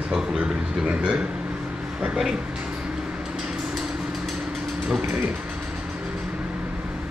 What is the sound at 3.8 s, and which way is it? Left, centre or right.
Vehicle, centre.